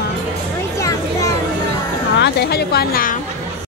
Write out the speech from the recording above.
我想关了。好啊，等一下就关啦。